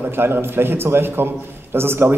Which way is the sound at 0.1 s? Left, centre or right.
Right.